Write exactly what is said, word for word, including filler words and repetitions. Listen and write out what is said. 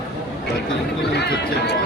ప్రతి ఇంటి నుంచి వచ్చే.